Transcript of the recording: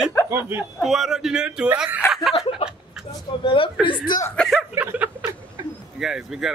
COVID. Poor road network. Guys, we got.